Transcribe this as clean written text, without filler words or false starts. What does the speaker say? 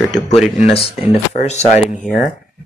To put it in the first side in here.